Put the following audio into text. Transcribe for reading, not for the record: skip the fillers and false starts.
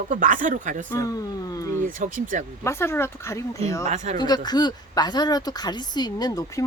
마사로 가렸어요. 이 적심 자국이. 마사로라도 가리면 돼요. 마사로라도. 그러니까 그 마사로라도 가릴 수 있는 높이.